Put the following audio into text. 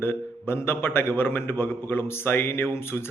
ബന്ധപ്പെട്ട ഗവൺമെന്റ് വകുപ്പുകളും സൈന്യവും.